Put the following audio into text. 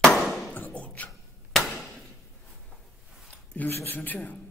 And ocha. University of Material.